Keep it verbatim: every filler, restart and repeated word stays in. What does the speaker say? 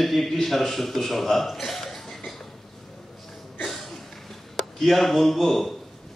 এটি একটি সারস্বত সভা। কি আর বলবো।